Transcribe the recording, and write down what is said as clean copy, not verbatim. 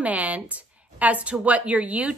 As to what your